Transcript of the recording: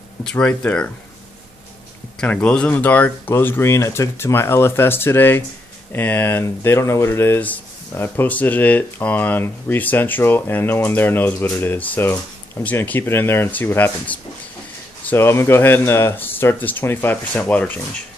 It's right there. Kind of glows in the dark, glows green. I took it to my LFS today, and they don't know what it is. I posted it on Reef Central, and no one there knows what it is. So I'm just going to keep it in there and see what happens. So I'm going to go ahead and start this 25% water change.